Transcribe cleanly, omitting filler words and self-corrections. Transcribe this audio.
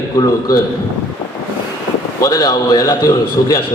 குழுவுக்கு முதல்ல அவங்க எல்லாத்தையும் சுக்ரியா.